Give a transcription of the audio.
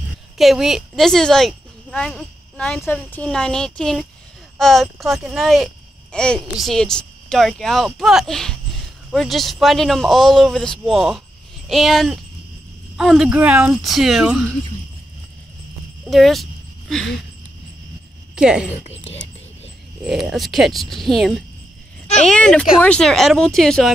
Okay, this is like 9:17, 9:18 o'clock at night, and you see it's dark out, but we're just finding them all over this wall and on the ground too. There's okay. Yeah, let's catch him. And of course they're edible too, so I